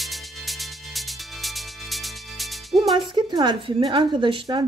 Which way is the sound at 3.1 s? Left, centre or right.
Centre.